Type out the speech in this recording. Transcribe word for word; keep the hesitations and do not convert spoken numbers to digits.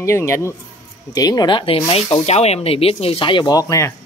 Như nhịn chuyển rồi đó thì mấy cậu cháu em thì biết như xả dầu bọt nè.